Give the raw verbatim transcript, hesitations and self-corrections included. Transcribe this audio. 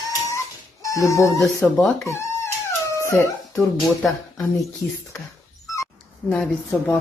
Любов до собаки – це турбота, а не кістка. Навіть собака.